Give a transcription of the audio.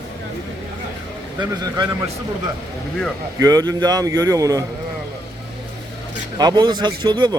Demirci'nin kaynamacısı burada. O biliyor. Gördüm, devam görüyorum onu. Abi onun satışı oluyor mu?